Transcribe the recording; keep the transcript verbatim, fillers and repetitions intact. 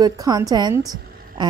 Good content.